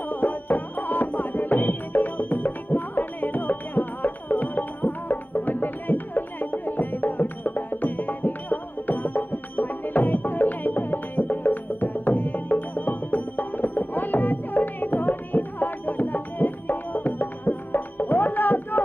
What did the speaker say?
(no speech)